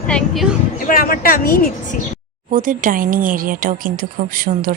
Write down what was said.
Thank you. এবার আমারটা আমিই নিচ্ছি। ওদের ডাইনিং এরিয়াটাও কিন্তু খুব সুন্দর।